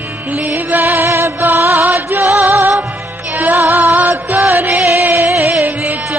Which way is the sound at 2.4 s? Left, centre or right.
Right.